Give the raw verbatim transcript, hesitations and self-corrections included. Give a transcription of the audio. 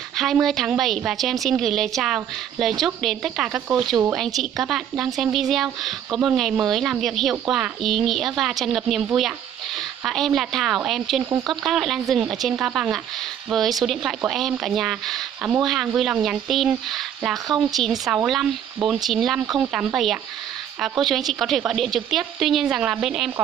hai mươi tháng bảy và cho em xin gửi lời chào, lời chúc đến tất cả các cô chú, anh chị, các bạn đang xem video có một ngày mới làm việc hiệu quả, ý nghĩa và tràn ngập niềm vui ạ. À, em là Thảo, em chuyên cung cấp các loại lan rừng ở trên Cao Bằng ạ. Với số điện thoại của em cả nhà à, mua hàng vui lòng nhắn tin là không chín sáu năm bốn chín năm không tám bảy ạ. À, cô chú anh chị có thể gọi điện trực tiếp, tuy nhiên rằng là bên em có.